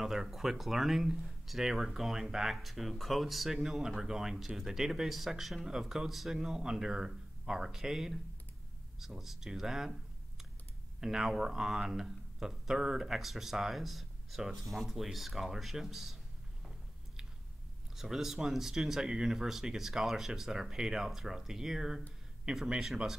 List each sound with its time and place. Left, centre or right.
0.0 s speech: centre
11.0 s speech: centre
17.9 s speech: centre